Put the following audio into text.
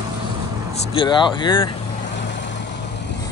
Let's get out here.